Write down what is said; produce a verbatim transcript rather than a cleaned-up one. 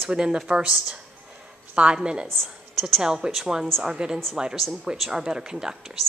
Within the first five minutes to tell which ones are good insulators and which are better conductors.